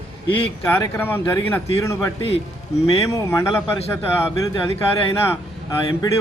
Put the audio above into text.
ఈ కార్యక్రమం జరిగిన తీరును బట్టి మేము మండల పరిషత్ అభివృద్ధి అధికారి అయిన ఎంపీడీ.